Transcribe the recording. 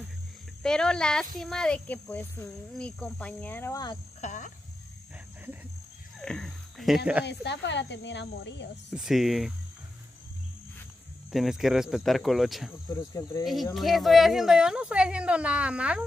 Pero lástima de que pues mi compañero acá ya no está para tener amoríos. Sí. Tienes que respetar, Colocha. Pero es que entre ¿Y qué estoy haciendo? Yo no estoy haciendo nada malo.